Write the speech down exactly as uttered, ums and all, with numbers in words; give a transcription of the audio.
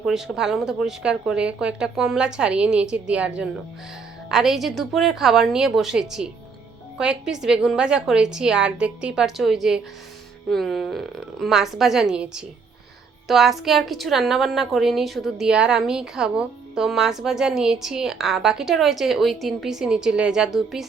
পরিষ্কার ভালো মতো পরিষ্কার করে কয়েকটা কমলা ছাড়িয়ে নিয়েছি দেওয়ার জন্য। আর এই যে দুপুরের খাবার নিয়ে বসেছি, কয়েক পিস বেগুন ভাজা করেছি, আর দেখতেই পারছো ওই যে মাছ ভাজা নিয়েছি। তো আজকে আর কিছু রান্নাবান্না করিনি, শুধু দিয়ার আমিই খাবো। তো মাছ ভাজা নিয়েছি, আর বাকিটা রয়েছে ওই তিন পিসই নিচে লেজা দু পিস।